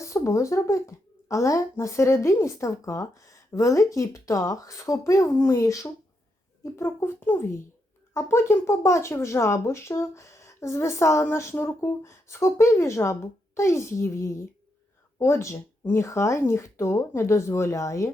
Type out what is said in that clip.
З собою зробити. Але на середині ставка великий птах схопив мишу і проковтнув її. А потім побачив жабу, що звисала на шнурку, схопив і жабу та й з'їв її. Отже, нехай ніхто не дозволяє.